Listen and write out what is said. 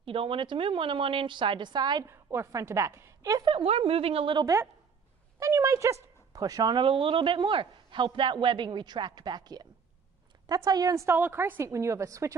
You don't want it to move more than 1 inch side to side or front to back. If it were moving a little bit, then you might just push on it a little bit more, help that webbing retract back in. That's how you install a car seat when you have a switch.